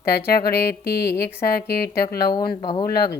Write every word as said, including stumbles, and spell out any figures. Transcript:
त्याच्याकडे ती एकसारखी टक लावून पाहू लागली.